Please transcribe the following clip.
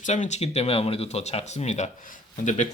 13인치이기 때문에 아무래도 더 작습니다. 근데.